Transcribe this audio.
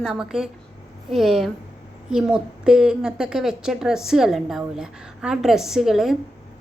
നമുക്ക് ഈ മുത്ത് ഇങ്ങനത്തെയൊക്കെ വെച്ച ഡ്രസ്സുകളുണ്ടാവില്ലേ, ആ ഡ്രസ്സുകൾ.